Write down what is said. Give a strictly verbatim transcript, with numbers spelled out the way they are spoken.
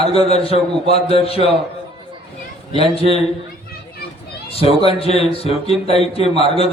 मार्गदर्शक उपाध्यक्ष यांचे, सेवकांचे, सेवकीनताईचे मार्गदर्शक.